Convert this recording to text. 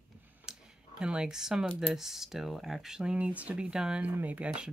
And like some of this still actually needs to be done. Maybe I should